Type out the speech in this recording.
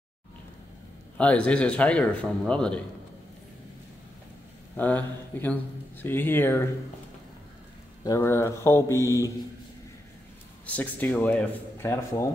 Hi, this is Tiger from Robotany. You can see here there were a Hobby 60OF platform.